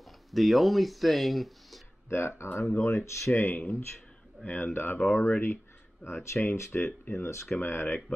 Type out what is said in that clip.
The only thing that I'm going to change, and I've already changed it in the schematic,